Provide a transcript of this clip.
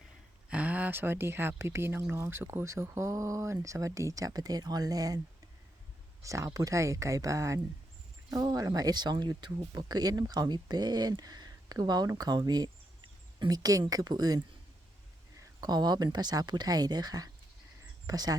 สวัสดีค่ะ พี่ๆ น้องๆ สุผู้สุคน สวัสดีจากประเทศฮอลแลนด์ สาวผู้ไทยไกลบ้าน โอ้ ละมาเอ็ดช่องยูทูบ บ่คือเอ็ดนำเขามีเป็น คือเว้านำเขามีเก่งคือผู้อื่น ขอเว้าเป็นภาษาผู้ไทยเด้อค่ะ ภาษา